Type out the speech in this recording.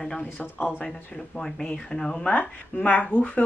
Dan is dat altijd natuurlijk mooi meegenomen. Maar hoeveel